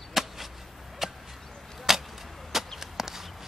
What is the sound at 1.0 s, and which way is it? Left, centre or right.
Arrow, centre.